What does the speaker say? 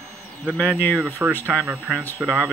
The menu the first time it prints, but